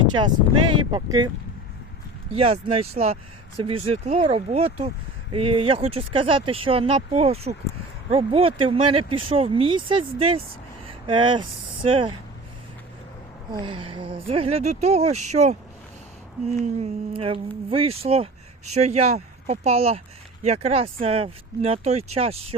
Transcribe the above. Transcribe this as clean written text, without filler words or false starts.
Час в неї, поки я знайшла собі житло, роботу. І я хочу сказати, що на пошук роботи в мене пішов місяць десь з вигляду того, що вийшло, що я попала якраз на той час, що